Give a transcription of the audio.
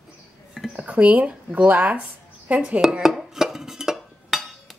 A clean glass container.